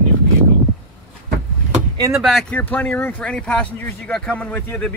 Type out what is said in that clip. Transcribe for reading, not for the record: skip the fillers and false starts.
New vehicle. In the back here, plenty of room for any passengers you got coming with you. They'll be